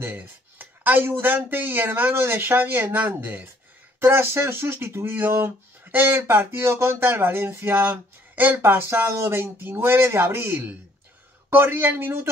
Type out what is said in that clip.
Ayudante y hermano de Xavi Hernández, tras ser sustituido en el partido contra el Valencia el pasado 29 de abril. Corría el minuto.